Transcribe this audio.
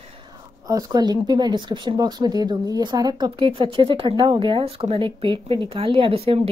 और उसका लिंक भी मैं डिस्क्रिप्शन बॉक्स में दे दूँगी। ये सारा कपकेक्स अच्छे से ठंडा हो गया है, इसको मैंने एक प्लेट में निकाल लिया। अब इसे हम